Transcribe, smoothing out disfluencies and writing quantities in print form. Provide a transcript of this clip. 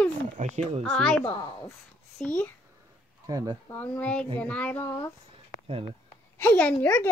I can't really see it. Eyeballs. See? Kinda. Long legs and eyeballs. Kinda. Hey, and you're